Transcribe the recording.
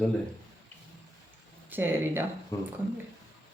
അല്ലേ? சரிடா. கொண்டு.